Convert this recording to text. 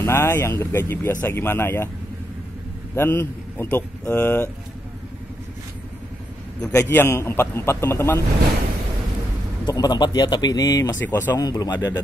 Yang gergaji biasa gimana ya. Dan untuk gergaji yang 44 teman-teman, untuk 44 ya, tapi ini masih kosong, belum ada.